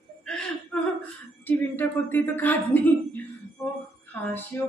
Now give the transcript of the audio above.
টিফিনটা করতেই তো কাটনি। ও হাসিও।